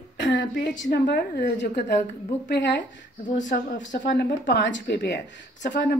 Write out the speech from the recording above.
Page number जो book पे है वो सफ़ा नंबर 5 पे है। सफ़ा नंबर।